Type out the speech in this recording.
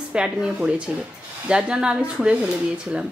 Pad নিয়ে পড়েছিল, যার জন্য আমি ছুঁড়ে ফেলে দিয়েছিলাম।